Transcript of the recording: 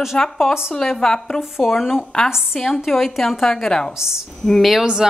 Eu já posso levar para o forno a 180 graus. Meus